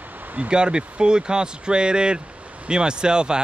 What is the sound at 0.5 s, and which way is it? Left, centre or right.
Speech, right.